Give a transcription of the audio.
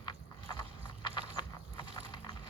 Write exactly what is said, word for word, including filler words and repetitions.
(no speech)